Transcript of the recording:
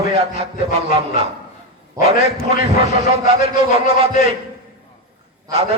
আর থাকতে পারলাম না। অনেক পুলিশ প্রশাসন, তাদেরকেও ধন্যবাদ দেই। তাদের।